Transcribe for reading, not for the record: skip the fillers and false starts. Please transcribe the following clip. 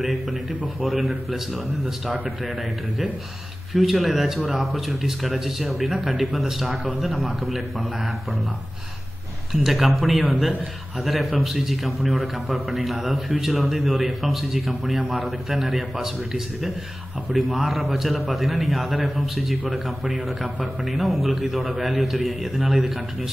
Break பண்ணிவிட்டு இப்போ 400 ப்ளஸில் வந்து இந்த ஸ்டாக்கு ட்ரேட் ஆகிட்டு இருக்கு. ஃப்யூச்சரில் ஏதாச்சும் ஒரு ஆப்பர்ச்சுனிட்டிஸ் கிடச்சிச்சு அப்படின்னா கண்டிப்பாக இந்த ஸ்டாக்கை வந்து நம்ம அக்கமுலேட் பண்ணலாம், ஆட் பண்ணலாம். இந்த கம்பெனியை வந்து அதர் எஃப்எம்சிஜி கம்பெனியோட கம்பேர் பண்ணிக்கலாம். அதாவது ஃப்யூச்சரில் வந்து இது ஒரு எஃப்எம்சிஜி கம்பெனியாக மாறுறதுக்கு தான் நிறைய பாசிபிலிட்டிஸ் இருக்குது. அப்படி மாறுற பட்சத்தில் பார்த்தீங்கன்னா நீங்கள் அதர் எஃப்எம்சிஜி கூட கம்பெனியோட கம்பேர் பண்ணிங்கன்னா உங்களுக்கு இதோட வேல்யூ தெரியும், எதனால இது கண்டினியூஸ்.